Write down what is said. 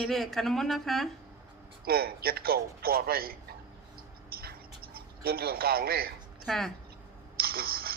เลขขันน้ำมนต์นะคะ เนี่ย79กอดไว้ยืนเรื่องกลางเลย ค่ะ